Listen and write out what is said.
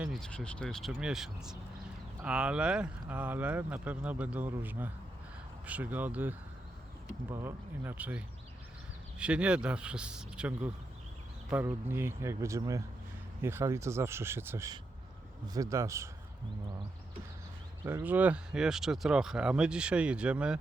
Przecież to jeszcze miesiąc. Ale na pewno będą różne przygody, bo inaczej się nie da w ciągu paru dni, jak będziemy jechali, to zawsze się coś wydarzy. No. Także jeszcze trochę. A my dzisiaj jedziemy.